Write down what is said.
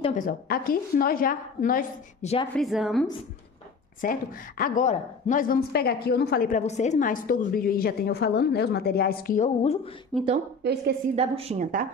Então, pessoal, aqui nós já frisamos, certo? Agora, nós vamos pegar aqui, eu não falei pra vocês, mas todos os vídeos aí já tem eu falando, né? Os materiais que eu uso. Então, eu esqueci da buchinha, tá?